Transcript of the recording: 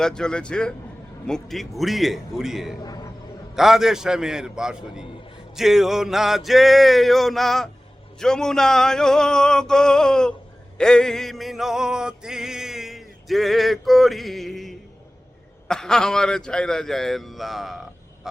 চলেছে মুখটি ঘুরিয়ে ঘুরিয়ে। কাঁদে শ্যামের বাঁশরি, যেও না যেও না যমুনায় গো, এই মিনতি যে করি, আমার ছাইরা যায় না।